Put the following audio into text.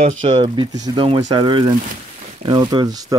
Such BTC Dome Westsiders and all those stuff.